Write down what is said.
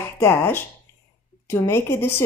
يحتاج to make a decision.